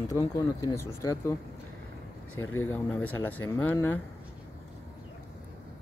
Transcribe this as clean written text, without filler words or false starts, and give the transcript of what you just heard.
Tronco, no tiene sustrato, se riega una vez a la semana.